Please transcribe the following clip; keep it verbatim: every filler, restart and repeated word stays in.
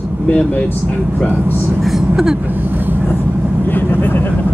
Mermaids and crabs.